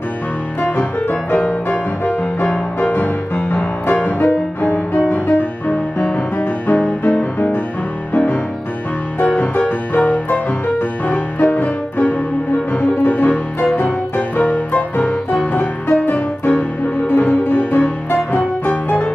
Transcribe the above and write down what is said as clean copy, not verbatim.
(no speech)